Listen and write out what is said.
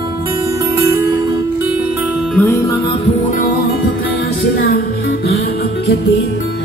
May mga puno pa kaya silang aakyatin?